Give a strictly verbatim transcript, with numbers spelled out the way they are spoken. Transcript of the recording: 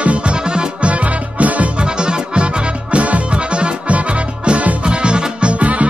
(no speech)